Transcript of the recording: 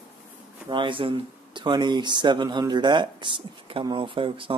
Ryzen 2700X, if the camera will focus on.